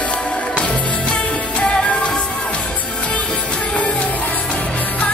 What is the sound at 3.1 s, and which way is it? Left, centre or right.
Music, left.